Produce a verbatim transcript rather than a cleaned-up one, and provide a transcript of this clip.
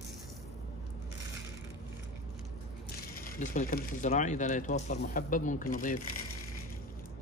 بالنسبة للكبريت الزراعي إذا لا يتوفر محبب ممكن نضيف.